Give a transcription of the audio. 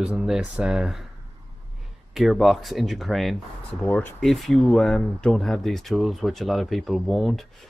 Using this gearbox engine crane support. If you don't have these tools, which a lot of people won't,